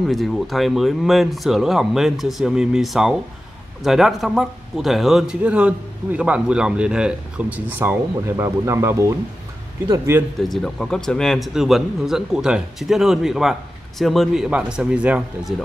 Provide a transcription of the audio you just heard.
Về dịch vụ thay mới main, sửa lỗi hỏng main trên Xiaomi Mi 6, giải đáp thắc mắc cụ thể hơn, chi tiết hơn, quý vị các bạn vui lòng liên hệ 096 123 4534. Kỹ thuật viên từ di động cao cấp.vn sẽ tư vấn hướng dẫn cụ thể, chi tiết hơn quý vị các bạn. Xin cảm ơn quý vị các bạn đã xem video tại Di động.